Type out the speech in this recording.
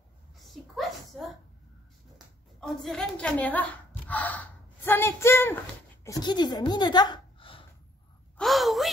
C'est quoi ça? On dirait une caméra. Oh, c'en est une! Est-ce qu'il y a des amis dedans? Oh oui!